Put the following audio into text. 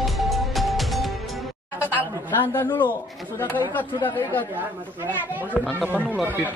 Tahan dulu, sudah keikat, sudah keikat. Penangkapan ular piton.